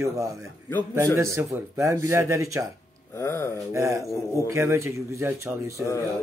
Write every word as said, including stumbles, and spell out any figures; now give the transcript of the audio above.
Yok abi. Yok mu sende? Bende sıfır. Ben biraderi çağır. Ha, o, He, o, o kemençe güzel çalıyor söylüyor.